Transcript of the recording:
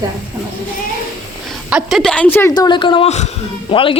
ಅತ್ತೆ thanks ಹೇಳ್ತವಳೆ ಕಣವ ಒಳಗೆ.